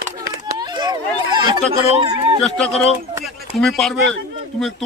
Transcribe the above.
চেষ্টা করো, চেষ্টা করো, তুমি পারবে, তুমি।